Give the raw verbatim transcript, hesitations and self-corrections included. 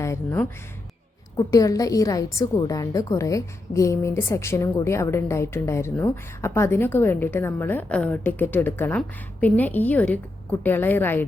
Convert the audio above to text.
ആയിരുന്നു. കുട്ടികളുടെ ഈ റൈഡ്സ് കൂടാണ്ട് കുറേ ഗെയിമിന്റെ സെക്ഷനും കൂടി അവിടെ ഉണ്ടായിട്ടുണ്ടായിരുന്നു. അപ്പോൾ അതിനൊക്കെ വേണ്ടിയിട്ട് നമ്മൾ ടിക്കറ്റ് എടുക്കണം. പിന്നെ ഈ ഒരു കുട്ടികളെ റൈഡ്.